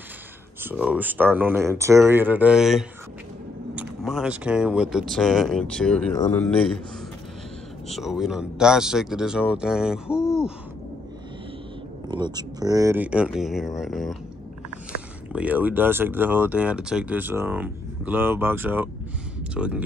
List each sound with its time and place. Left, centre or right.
0.6 s speech: centre
7.9 s speech: centre
12.1 s speech: centre
14.9 s a sound: left
15.3 s speech: centre